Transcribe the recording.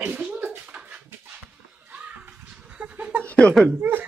Yun.